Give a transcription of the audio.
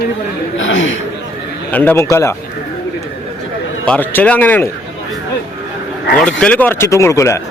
2.75. പറച്ചിൽ അങ്ങനെയാണ്. കൊടുക്കല് കുറച്ചിട്ടും കൊടുക്കൂലേ?